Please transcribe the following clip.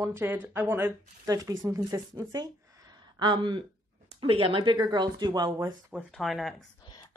I wanted there to be some consistency. But yeah, my bigger girls do well with Tynex.